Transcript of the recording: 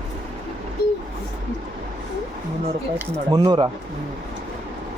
300 ರೂಪಾಯಿ ನೋಡಿ. 300?